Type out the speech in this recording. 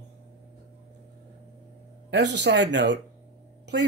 As a side note, please